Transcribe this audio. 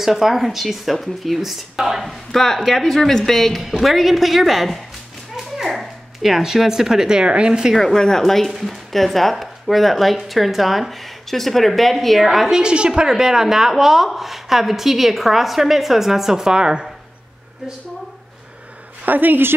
So far, and she's so confused. But Gabby's room is big. Where are you going to put your bed? Right there. Yeah, she wants to put it there. I'm going to figure out where that light does up, where that light turns on. She wants to put her bed here. I think she should put her bed on that wall, have a TV across from it so it's not so far. This wall? I think you should.